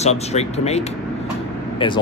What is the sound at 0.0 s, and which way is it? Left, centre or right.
Speech, centre.